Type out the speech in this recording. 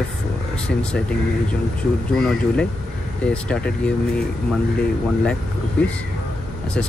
Since I think May, June or July, they started giving me monthly 1 lakh rupees as a